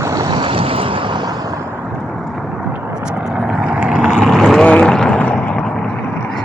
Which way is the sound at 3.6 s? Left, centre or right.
Centre.